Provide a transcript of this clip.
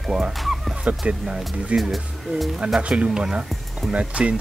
Kwa affected na diseases and actually umeona kuna change.